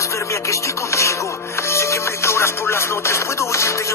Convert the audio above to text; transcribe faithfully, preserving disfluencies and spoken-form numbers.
Verme, aquí estoy contigo. Sé que me lloras por las noches, puedo oírte.